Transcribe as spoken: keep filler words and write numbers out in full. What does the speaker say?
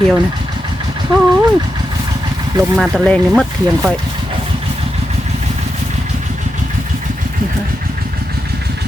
ยวนะ โอ้ย ลมมาตะแรงเนี่ยมดเถียงค่อย นะคะ